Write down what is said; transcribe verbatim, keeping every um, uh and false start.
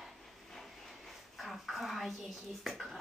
Какая есть.